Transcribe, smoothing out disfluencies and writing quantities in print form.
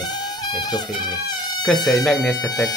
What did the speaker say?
És cukizni. Köszönjük, hogy megnéztetek!